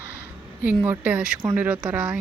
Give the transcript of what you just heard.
ಹಿಂಗೆ ಹೊಟ್ಟೆ ಹಸ್ಕೊಂಡಿರೋ ಥರ.